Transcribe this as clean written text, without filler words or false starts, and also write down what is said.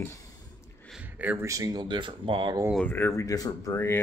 Every single different model of every different brand.